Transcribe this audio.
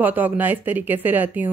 बहुत ऑर्गेनाइज तरीके से रहती हूँ।